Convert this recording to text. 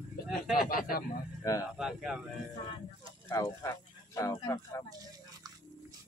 ข่าวภาคค่ำเหรอ เออ ภาคค่ำ ข่าวภาคค่ำ